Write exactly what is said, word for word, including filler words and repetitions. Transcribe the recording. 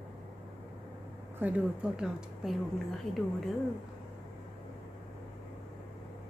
คอยดูพวกเราจะไปลงเรือให้ดูเด้อ